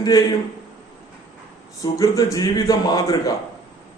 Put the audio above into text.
സുകൃത ജീവിത മാതൃക.